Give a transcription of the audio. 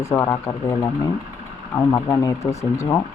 சோறாக்குறது எல்லாமே. அது மாதிரி தான் நேற்றும் செஞ்சோம்.